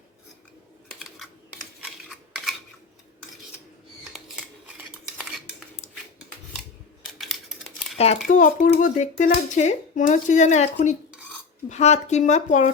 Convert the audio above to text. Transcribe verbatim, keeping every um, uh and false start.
এত অপূর্ব দেখতে লাগছে, মনে হচ্ছে যেন এখনই ভাত কিংবা পরোটা।